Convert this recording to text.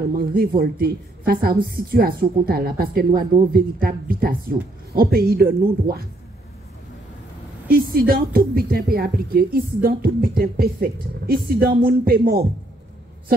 Révòlté fas a on sitiyasyon kon tala, paskè nou adan on véritab bitasyon, on péyi dè non-dwa. Isidan, tout biten pé apliké, isidan, tout biten pé fèt, isidan, moun pé mò.